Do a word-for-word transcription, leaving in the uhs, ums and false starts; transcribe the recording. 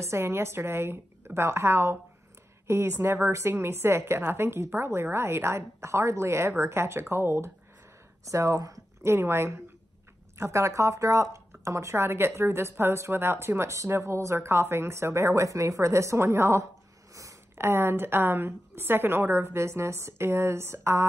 Saying yesterday about how he's never seen me sick, and I think he's probably right. I hardly ever catch a cold. So anyway, I've got a cough drop. I'm gonna try to get through this post without too much sniffles or coughing, so bear with me for this one, y'all. And um, second order of business is I